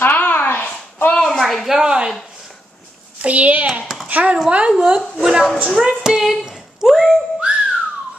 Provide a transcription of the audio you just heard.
Hot. Oh my god. Yeah. How do I look when I'm drifting? Woo!